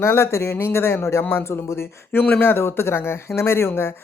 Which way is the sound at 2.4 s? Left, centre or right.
Left.